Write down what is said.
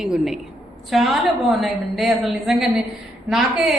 ఉన్నాయి. చాలా బాగున్నాయి అండి. అసలు నిజంగా నాకే.